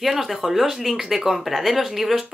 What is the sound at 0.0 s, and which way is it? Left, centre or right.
Speech, centre.